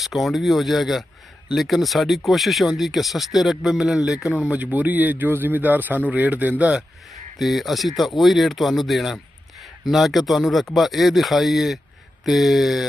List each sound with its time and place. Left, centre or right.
0.0 s speech: centre
4.5 s speech: right
7.3 s speech: centre